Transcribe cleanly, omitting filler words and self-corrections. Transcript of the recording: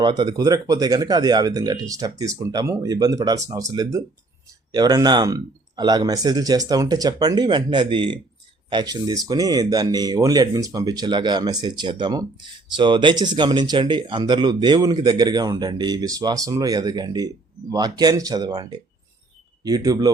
తర్వాత అది కుదరకపోతే కనుక అది ఆ విధంగా స్టెప్ తీసుకుంటాము. ఇబ్బంది పడాల్సిన అవసరం లేదు. ఎవరన్నా అలాగ మెసేజ్లు చేస్తూ ఉంటే చెప్పండి, వెంటనే అది యాక్షన్ తీసుకుని దాన్ని ఓన్లీ అడ్మిన్స్ పంపించేలాగా మెసేజ్ చేద్దాము. సో దయచేసి గమనించండి, అందరూ దేవునికి దగ్గరగా ఉండండి, విశ్వాసంలో ఎదగండి, వాక్యాన్ని చదవండి. యూట్యూబ్లో.